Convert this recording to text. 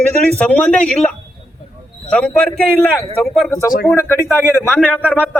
ಮಿದುಳಿಗೆ ಸಂಬಂಧ ಇಲ್ಲ, ಸಂಪರ್ಕ ಇಲ್ಲ, ಸಂಪರ್ಕ ಸಂಪೂರ್ಣ ಕಡಿತ ಆಗಿದೆ. ಮೊನ್ನೆ ಹೇಳ್ತಾರೆ ಮತ್ತೆ.